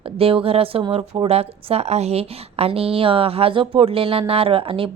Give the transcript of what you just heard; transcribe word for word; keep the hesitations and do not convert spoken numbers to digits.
देवघरासमोर फोडायचा आहे. आणि हा जो फोडलेला नारळ आणि.